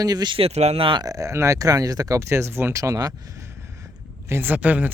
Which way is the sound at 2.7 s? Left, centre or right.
Right.